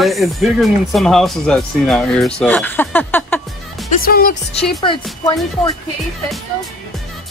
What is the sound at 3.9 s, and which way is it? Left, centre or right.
Speech, left.